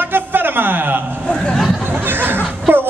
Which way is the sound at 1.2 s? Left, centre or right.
Centre.